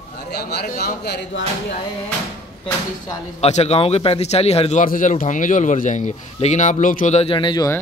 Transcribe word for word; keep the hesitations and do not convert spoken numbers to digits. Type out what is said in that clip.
अरे हमारे गांव के हरिद्वार भी आए हैं पैंतीस चालीस। अच्छा, गांव के पैंतीस चालीस हरिद्वार से जल उठाएंगे जो अलवर जाएंगे, लेकिन आप लोग चौदह जने जो हैं।